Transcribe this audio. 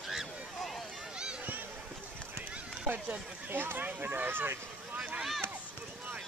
Much entertainment. I know, it's like.